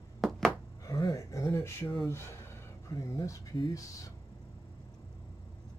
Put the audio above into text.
All right, and then it shows putting this piece.